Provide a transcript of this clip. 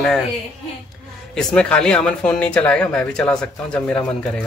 इसमें खाली अमन फोन नहीं चलाएगा, मैं भी चला सकता हूँ जब मेरा मन करेगा।